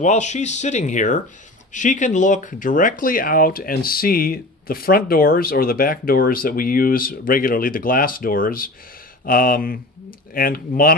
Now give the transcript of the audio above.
While she's sitting here, she can look directly out and see the front doors or the back doors that we use regularly, the glass doors, and